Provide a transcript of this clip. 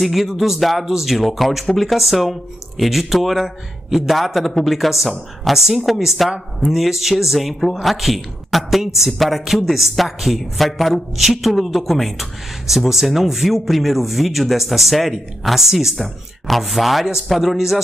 Seguido dos dados de local de publicação, editora e data da publicação, assim como está neste exemplo aqui. Atente-se para que o destaque vai para o título do documento. Se você não viu o primeiro vídeo desta série, assista. Há várias padronizações.